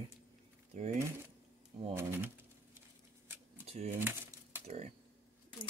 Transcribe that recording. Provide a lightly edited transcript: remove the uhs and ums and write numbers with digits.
3, 1, 2, 3.